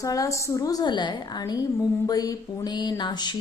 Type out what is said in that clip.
पावसाळा सुरू झालाय आणि मुंबई, पुणे, नाशिक.